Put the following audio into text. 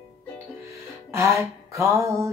I call.